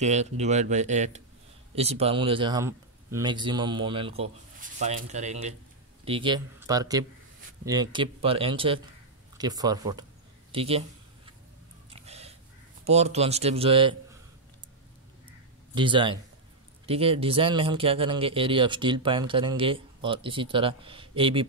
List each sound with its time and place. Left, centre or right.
0.0 s speech: centre
11.9 s a sound: centre
12.8 s speech: centre
15.7 s speech: centre